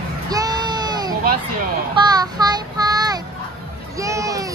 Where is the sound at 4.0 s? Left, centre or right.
Centre.